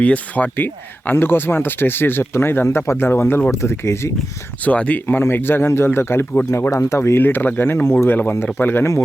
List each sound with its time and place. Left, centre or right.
0.0 s speech: left
2.6 s speech: left
3.5 s speech: left
4.6 s speech: left
5.0 s speech: left
6.5 s speech: left
7.2 s speech: left
8.8 s speech: left